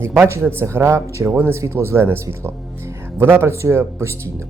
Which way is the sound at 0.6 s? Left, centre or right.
Right.